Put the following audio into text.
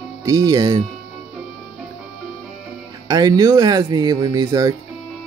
The end. I knew it has medieval music.